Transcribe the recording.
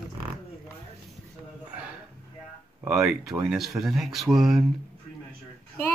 Right, join us for the next one.